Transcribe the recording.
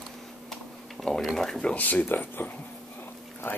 Oh, you're not going to be able to see that though. I